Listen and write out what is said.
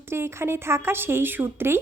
এখানে থাকা, সেই সূত্রেই।